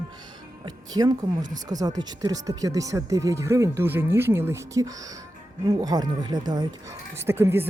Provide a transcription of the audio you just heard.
Оттінком, можна сказати, 459 гривень, дуже ніжні, легкі, ну, гарно виглядають. Ось таким.